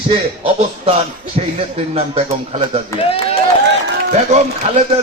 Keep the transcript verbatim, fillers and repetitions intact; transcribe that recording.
অবস্থান, সেই নেত্রীর নাম বেগম খালেদা জিয়া। বেগম খালেদা।